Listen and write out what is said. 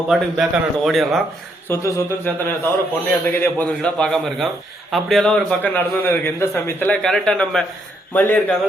பாட்டுக்கு பேக்கான ஓடிடுறான். சொத்து சொத்துன்னு சேர்த்தனே தவிர பொண்ணு எந்த கதையா போதுன்னு கூட பார்க்காம இருக்கான். அப்படியெல்லாம் ஒரு பக்கம் நடந்துன்னு இருக்கு. இந்த சமயத்துல கரெக்டா நம்ம மல்லி இருக்காங்க.